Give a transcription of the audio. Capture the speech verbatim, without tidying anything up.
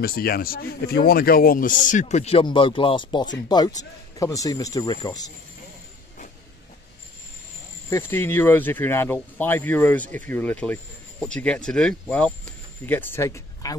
Mister Yanis. If you want to go on the super jumbo glass bottom boat, come and see Mister Rikos. fifteen euros if you're an adult, five euros if you're a little. What do you get to do? Well, you get to take out.